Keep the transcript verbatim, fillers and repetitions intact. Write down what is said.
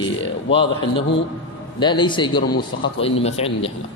واضح أنه لا ليس يجر موس فقط، وإنما فعلا يحلق.